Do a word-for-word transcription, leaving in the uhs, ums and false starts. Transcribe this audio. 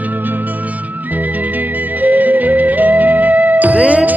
रे।